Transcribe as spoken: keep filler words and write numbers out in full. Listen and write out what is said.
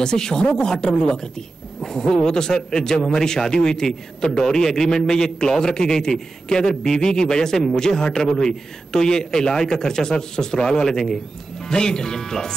से शौहरों को heart trouble हुआ करती है। वो, वो तो सर जब हमारी शादी हुई थी तो डॉरी एग्रीमेंट में ये क्लॉज रखी गई थी कि अगर बीवी की वजह से मुझे हार्ट ट्रबल हुई तो ये इलाज का खर्चा सर ससुराल वाले देंगे। Very intelligent clause.